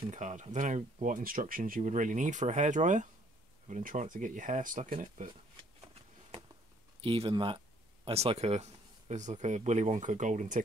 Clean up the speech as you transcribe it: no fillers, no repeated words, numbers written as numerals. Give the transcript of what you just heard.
Card. I don't know what instructions you would really need for a hairdryer. Other than try not to get your hair stuck in it, but even that, it's like a Willy Wonka golden ticket.